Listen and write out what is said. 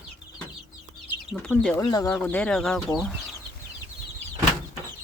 높은 데 올라가고 내려가고.